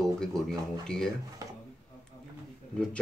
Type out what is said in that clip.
की गोलियां होती है जो।